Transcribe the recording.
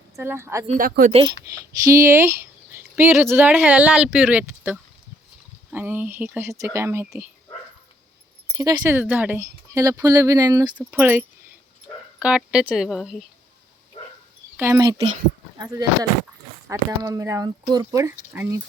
चला, अजून दाखवते. ही आहे पेरूचं झाड, ह्याला लाल पेरू येतात. आणि हे कशाचे काय माहिती, हे कशाचं झाड आहे? ह्याला फुलं बी नाही, नुसतं फळ आहे, काटच आहे बघा. ही काय माहिती. असं द्या. चला, आता मम्मी लावून कोरपड आणि.